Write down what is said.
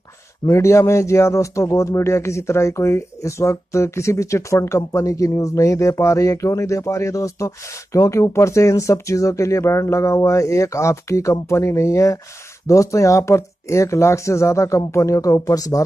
Media में। जी हाँ दोस्तों, गोद मीडिया किसी तरह की कोई इस वक्त किसी भी chit fund company की न्यूज़ नहीं दे पा रही है। क्यों नहीं दे पा रही है दोस्तों? क्योंकि ऊपर से इन सब चीज़ों के लिए बैन लगा हुआ है। एक आपकी कंपनी नहीं है दोस्तों, यहाँ पर 1 लाख से ज़्यादा कंपनियों के ऊपर भारत।